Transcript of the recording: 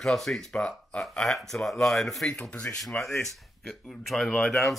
Class seats, but I had to like lie in a fetal position like this, trying to lie down.